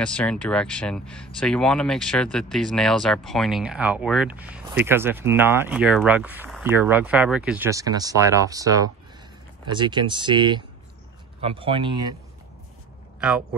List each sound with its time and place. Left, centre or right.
0.0 s speech: centre
13.2 s speech: centre